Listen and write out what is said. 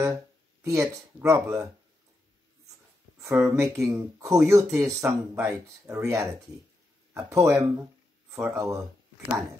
Piet Grobler for making Coyote Songbite a reality, a poem for our planet.